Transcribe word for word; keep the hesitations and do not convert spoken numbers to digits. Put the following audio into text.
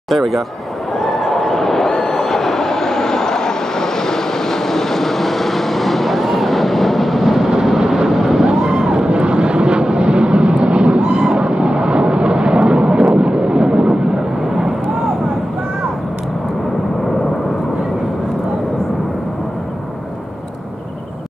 There we go.